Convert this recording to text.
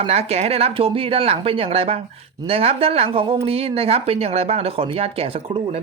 นะแกะให้ได้รับชมพี่ด้านหลังเป็นอย่างไรบ้างนะครับ ด้านหลังขององค์นี้นะครับ เป็นอย่างไรบ้างเดี๋ยวขออนุญาตแกะสักครู่นะ